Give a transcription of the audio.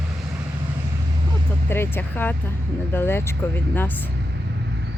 От третя хата недалечко від нас.